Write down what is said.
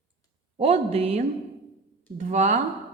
1, 2.